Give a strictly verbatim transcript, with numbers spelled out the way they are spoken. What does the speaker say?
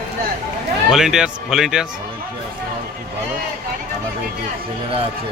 Volunteers volunteers ভলেন্টিয়ার্সরাও খুব ভালো। আমাদের যে ছেলেরা আছে।